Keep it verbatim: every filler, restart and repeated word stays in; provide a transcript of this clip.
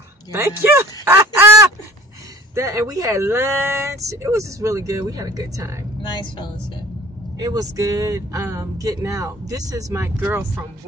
Yeah. Thank you. That, and we had lunch. It was just really good. We had a good time. Nice fellowship. It was good um, getting out. This is my girl from